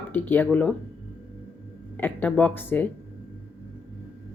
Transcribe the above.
টিকিয়াগুলো একটা বক্সে।